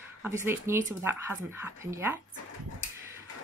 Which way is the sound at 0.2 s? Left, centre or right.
Centre.